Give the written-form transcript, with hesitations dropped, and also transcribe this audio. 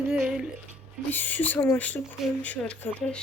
Bir süs amaçlı koymuş arkadaş.